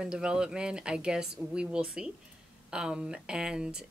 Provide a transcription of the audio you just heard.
Development, I guess we will see. And